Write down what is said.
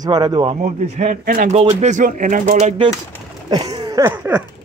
Is what I do. I move this hand and I go with this one and I go like this.